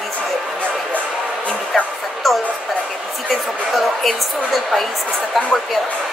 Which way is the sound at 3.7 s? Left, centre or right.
Centre.